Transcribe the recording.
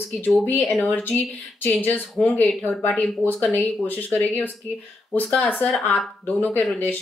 उसकी जो भी एनर्जी चेंजेस होंगे, third party impose करने की कोशिश करेगी, उसका असर आप दोनों के रिलेशन।